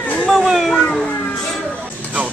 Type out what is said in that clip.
Moo-moos! Oh,